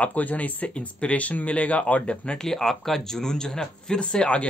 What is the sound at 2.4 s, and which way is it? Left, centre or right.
Speech, centre.